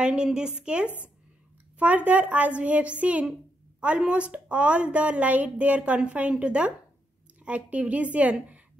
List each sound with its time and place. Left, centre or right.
0.0 s speech: centre
1.8 s a woman's voice: right
5.8 s a woman's voice: right